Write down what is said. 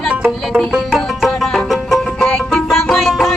চুলে দিল ছড়া। এক জামাই।